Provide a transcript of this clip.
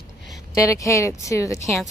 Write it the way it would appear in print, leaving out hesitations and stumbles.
Dedicated to the cancer.